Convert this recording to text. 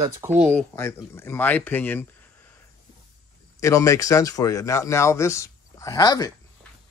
That's cool. In my opinion, it'll make sense for you. Now this, I have it.